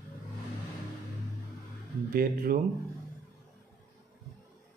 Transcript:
Bedroom.